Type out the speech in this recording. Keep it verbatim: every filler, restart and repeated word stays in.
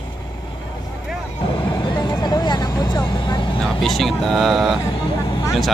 Naka-fishing at uh, yun sa